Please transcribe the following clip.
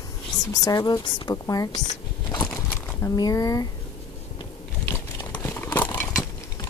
Some Starbucks bookmarks, a mirror.